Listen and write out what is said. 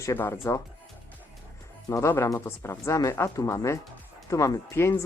Się bardzo. No dobra, no to sprawdzamy. A tu mamy 5.